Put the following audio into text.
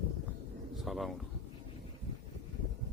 사방으로.